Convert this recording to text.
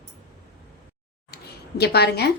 இங்கே பாருங்க.